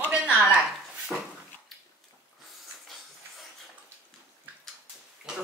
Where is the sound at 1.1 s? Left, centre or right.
Centre.